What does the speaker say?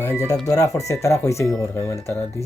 যেটা ধরা পড়ছে তারা কইছে এরকম, মানে তারা দুই।